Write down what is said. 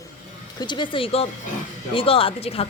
그 집에서 이거 아버지 갖고.